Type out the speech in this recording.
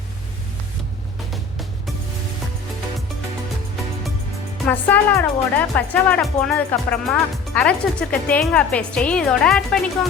மசாலாவோட பச்சை வாடை போனதுக்கப்புறமா அரைச்சி வச்சிருக்க தேங்காய் பேஸ்ட்டையும் இதோட ஆட் பண்ணிக்கோங்க.